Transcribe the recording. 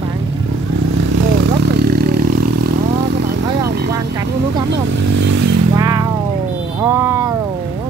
Bạn. Ồ, rất là nhiều người. Đó, các bạn thấy không? Quang cảnh của núi Cấm không? Wow, hoa rồi.